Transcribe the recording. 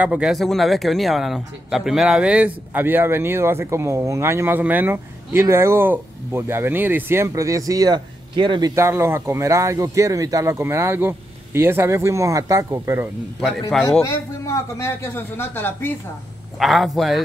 Porque es la segunda vez que venía, ¿verdad? ¿No? Sí. La primera vez había venido hace como un año más o menos y luego volví a venir y siempre decía, quiero invitarlos a comer algo, quiero invitarlos a comer algo. Y esa vez fuimos a Taco, pero pagó. La primera vez fuimos a comer aquí a Sonsonate la pizza. Ah, fue.